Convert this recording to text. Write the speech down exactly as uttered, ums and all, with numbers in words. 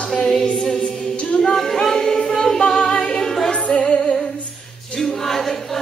Faces, do not run from my embraces. Too high the